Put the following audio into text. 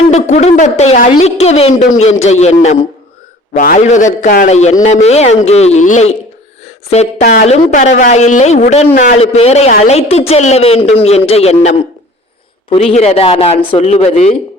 2 குடும்பத்தை அழிக்க வேண்டும் என்ற எண்ணம். வாழ்வதற்கான எண்ணமே அங்கே இல்லை. செத்தாலும் பரவாயில்லை, உடன் 4 பேரை அழைத்து செல்ல வேண்டும் என்ற எண்ணம். புரிகிறதா நான் சொல்லுவது?